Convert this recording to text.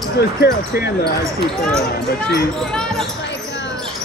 It was Carol Chandler I keep her on, but she.